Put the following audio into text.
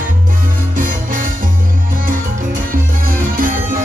(no speech)